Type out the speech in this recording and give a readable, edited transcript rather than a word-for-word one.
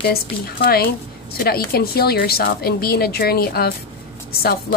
this behind so that you can heal yourself and be in a journey of self-love.